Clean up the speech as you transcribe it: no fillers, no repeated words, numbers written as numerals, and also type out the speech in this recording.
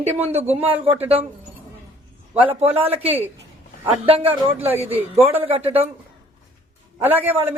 ఇంటి ముందు గుమ్మాలు కొట్టడం, వాళ్ళ పొలాలకి అడ్డంగా రోడ్ల ఇది గోడలు కట్టడం, అలాగే వాళ్ళ.